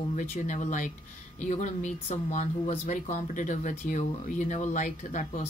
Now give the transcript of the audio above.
which you never liked. You're going to meet someone who was very competitive with you. You never liked that person.